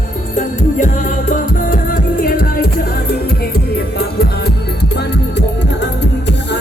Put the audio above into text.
สัญญาว่าไม่ลายใจ ปากหวานมันคงห่างไกล